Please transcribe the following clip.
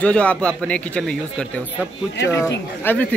जो जो आप अपने किचन में यूज़ करते हो सब कुछ, एवरीथिंग।